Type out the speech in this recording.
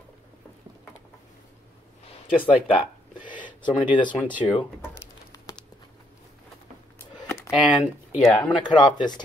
Just like that. So I'm going to do this one too. And yeah, I'm going to cut off this